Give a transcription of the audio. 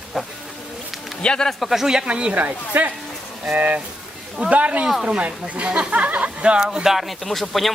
Так. Я зараз покажу, як на ній грають. Це ударний інструмент називається. Да, ударний, тому що по ньому.